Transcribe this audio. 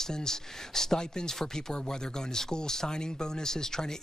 Stipends for people while they're going to school, signing bonuses, trying to